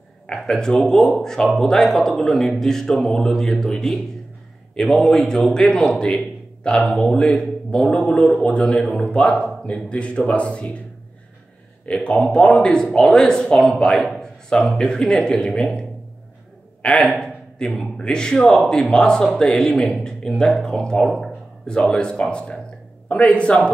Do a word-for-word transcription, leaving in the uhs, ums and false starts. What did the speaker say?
একটা যৌগ সর্বদাই কতগুলো নির্দিষ্ট মৌল দিয়ে তৈরি এবং ওই যৌগের মধ্যে তার মৌলের মৌলগুলোর ওজনের অনুপাত নির্দিষ্ট বা স্থির। A compound is always formed by some definite element and the ratio of the mass of the element in that compound is always constant. আমরা এক্সাম্পল।